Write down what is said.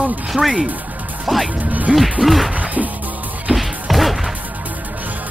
Three, fight!